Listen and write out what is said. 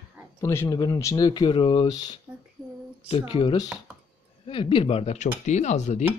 Bunu şimdi bunun içine döküyoruz. Döküyoruz. Evet, bir bardak, çok değil, az da değil.